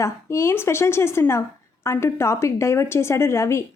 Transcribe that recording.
ఏం స్పెషల్ చేస్తున్నావు అంటూ టాపిక్ డైవర్ట్ చేశాడు రవి.